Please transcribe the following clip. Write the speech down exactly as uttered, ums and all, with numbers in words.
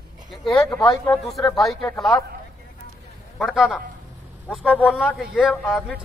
कि एक भाई को दूसरे भाई के खिलाफ भड़काना, उसको बोलना कि ये आदमी।